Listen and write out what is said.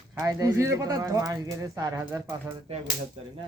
খাই দাই যদি তোমার মাস গেলে 4000 5000 টাকা গোছাতে পারি না।